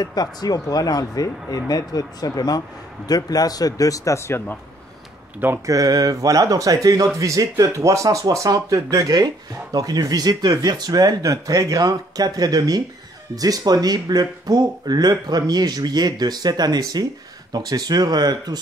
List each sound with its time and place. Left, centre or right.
0.0 s speech: left
5.7 s speech: right